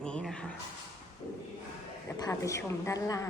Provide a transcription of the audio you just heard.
นี้นะคะ เดี๋ยวพาไปชมด้านล่าง